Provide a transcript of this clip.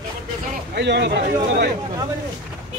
આવી જાઓ ભાઈ.